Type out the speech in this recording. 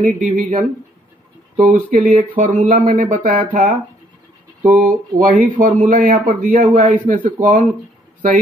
Division, तो उसके लिए एक फॉर्मूला मैंने बताया था, तो वही फॉर्मूला यहाँ पर दिया हुआ है। इसमें से कौन सही।